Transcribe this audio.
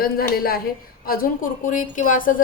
झालेलं आहे. अजून कुरकुरीत किंवा असं जर